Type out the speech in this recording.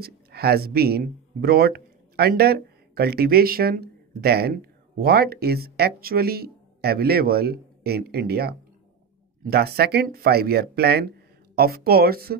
Has been brought under cultivation than what is actually available in India. The second 5-year plan, of course,